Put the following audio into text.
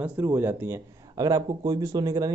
शुरू हो जाती हैं। अगर आपको कोई भी शो नहीं करानी।